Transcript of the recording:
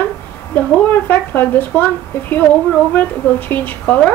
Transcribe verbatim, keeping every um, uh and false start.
The hover effect, like this one, if you hover over it, it will change color.